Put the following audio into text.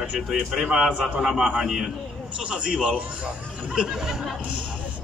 Takže to je pre vás za to namáhanie. Som sa zýval.